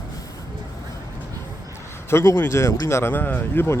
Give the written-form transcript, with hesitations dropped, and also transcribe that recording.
결국은 이제 우리나라나 일본이.